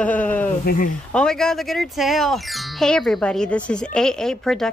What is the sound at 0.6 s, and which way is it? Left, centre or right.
Speech, left.